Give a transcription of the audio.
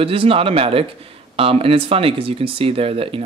It is an automatic, and it's funny because you can see there that,